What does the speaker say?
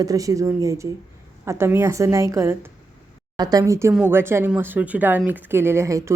एकत्र शिजवून घ्यायची. आता मी असं नाही करत. आता मी इथे मुगाची आणि मसूरची डाळ मिक्स केलेली आहे.